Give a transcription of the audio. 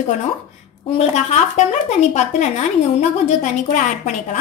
உங்களுக்கு half tumbler தண்ணி பத்தலைன்னா நீங்கள் இன்னும் கொஞ்சம் தண்ணி கூட ஆட் பண்ணிக்கலாம்.